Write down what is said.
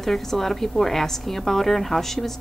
Because a lot of people were asking about her and how she was